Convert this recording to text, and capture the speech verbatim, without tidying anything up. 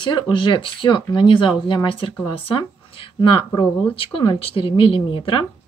Уже все нанизал для мастер-класса на проволочку ноль четыре миллиметра.